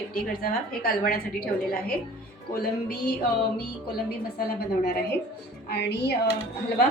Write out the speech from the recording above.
शेपटीकडचा भाग हे कालवण्यासाठी ठेवलेला आहे. कोलंबी, मी कोलंबी मसाला बनवणार आहे आणि हलवा.